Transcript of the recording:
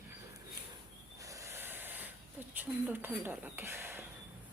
ପ୍ରଚଣ୍ଡ ଥଣ୍ଡା ଲାଗେ।